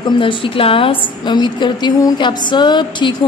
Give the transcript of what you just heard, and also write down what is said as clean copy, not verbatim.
Nursery class. मैं उम्मीद करती हूँ कि आप सब ठीक।